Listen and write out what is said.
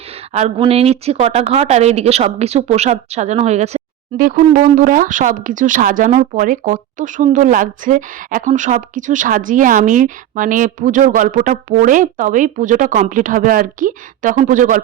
আর গুনে নিচ্ছি কটা ঘট। আর এইদিকে সব কিছু প্রসাদ সাজানো হয়ে গেছে। দেখুন বন্ধুরা, সব কিছু সাজানোর পরে কত সুন্দর লাগছে। এখন সব কিছু সাজিয়ে আমি মানে পুজোর গল্পটা পড়ে তবেই পুজোটা কমপ্লিট হবে আর কি। তখন পুজোর গল্প।